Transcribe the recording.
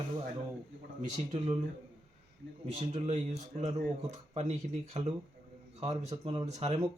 আৰু মেচিনটো ল'লোঁ, মেচিনটো লৈ ইউজ কৰিলোঁ আৰু ঔষধ পানীখিনি খালোঁ। খোৱাৰ পিছত মানে ছাৰে মোক।